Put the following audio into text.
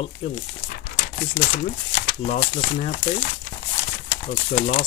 इल। इस लेसन में last lesson है आपका ये, और उसका लास्ट।